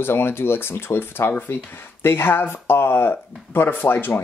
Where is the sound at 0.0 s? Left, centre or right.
Left.